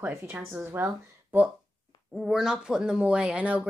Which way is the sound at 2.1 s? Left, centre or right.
Centre.